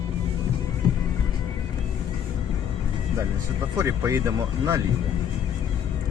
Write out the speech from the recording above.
Далі на світлофорі поїдемо наліво.